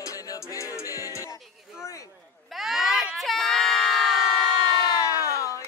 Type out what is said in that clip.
In the building. 3. Macktown!